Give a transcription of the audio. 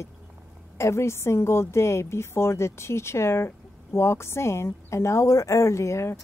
Every single day before the teacher walks in, an hour earlier.